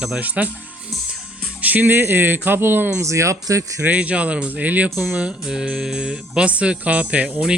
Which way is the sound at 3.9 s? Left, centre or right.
Right.